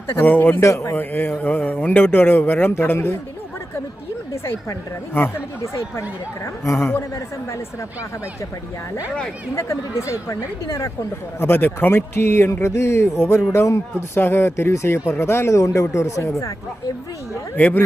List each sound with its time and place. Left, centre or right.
0.1 s a man's voice: left
5.7 s speech: left
9.6 s speech: left
11.3 s a man's voice: left
14.2 s speech: left
17.6 s speech: left